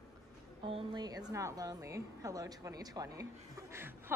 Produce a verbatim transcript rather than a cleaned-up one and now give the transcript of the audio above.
Only is not lonely. Hello twenty twenty.